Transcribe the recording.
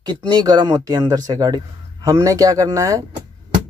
कितनी गर्म होती है अंदर से गाड़ी। हमने क्या करना है,